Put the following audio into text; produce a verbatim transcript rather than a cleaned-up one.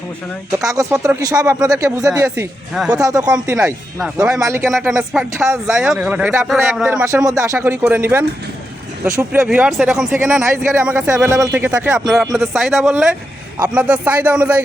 সমস্যা নাই। তো কাগজপত্র কি সব আপনাদেরকে বুঝে দিয়েছি? হ্যাঁ, কোথাও তো কমতি নাই? না, তো ভাই, মালিকানা ট্রান্সফারটা যাই হোক, মালিকানা এটা আপনারা এক দেড় মাসের মধ্যে আশা করি করে নেবেন। তো সুপ্রিয় ভিউয়ার্স, এরকম সেকেন্ড হ্যান্ড হাইস গাড়ি আমার কাছে অ্যাভেলেবেল থেকে থাকে। আপনারা আপনাদের চাহিদা বললে আপনাদের চাহিদা অনুযায়ী।